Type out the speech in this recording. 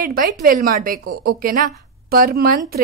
By 12 ಮಾಡಬೇಕು, ಓಕೆನಾ? Per month.